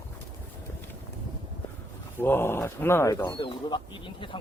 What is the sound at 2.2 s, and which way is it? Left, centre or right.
Speech, centre.